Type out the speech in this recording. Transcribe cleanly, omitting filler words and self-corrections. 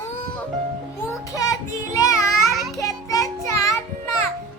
মুখে দিলে আর খেতে চান না।